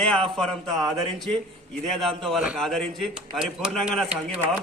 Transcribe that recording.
ఆహ్వానంతో ఆదరించి, ఇదే దాంతో వాళ్ళకి ఆదరించి పరిపూర్ణంగా నా సంఘీభావం.